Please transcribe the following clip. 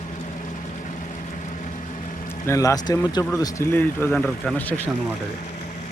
నేను last time వచ్చినప్పుడు still it was under construction అనమాట ఇది.